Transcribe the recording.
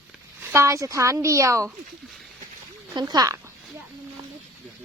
ตายสถานเดียว คันขาก